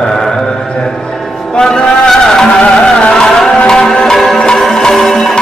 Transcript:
పద.